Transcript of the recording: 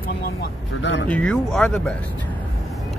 You are the best.